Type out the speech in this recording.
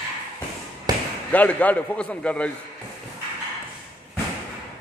Guard, guard, focus on guard, Rajesh.